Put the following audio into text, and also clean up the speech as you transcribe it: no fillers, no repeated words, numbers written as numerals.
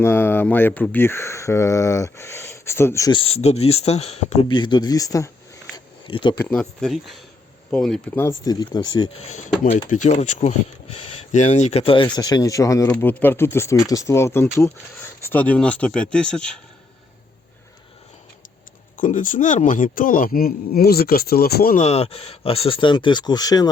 Має пробіг 100, щось до 200, пробіг до 200. І то 15 рік, повний 15, вікна всі мають п'ятерочку. Я на ній катаюся, ще нічого не робив. Тепер тут тестую, тестував там ту 195 тисяч. Кондиціонер, магнітола, музика з телефона, асистент тиску в шинах.